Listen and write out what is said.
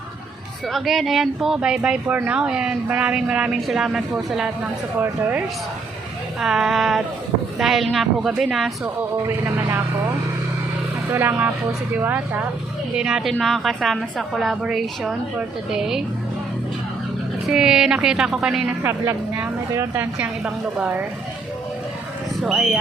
So again, ayan po, bye-bye for now and maraming maraming salamat po sa lahat ng supporters. At dahil nga po gabi na, so uuwi naman ako. At wala nga po si Diwata. Hindi natin makakasama sa collaboration for today. Kasi nakita ko kanina sa vlog niya, may pinuntahan siyang ibang lugar. So ayan.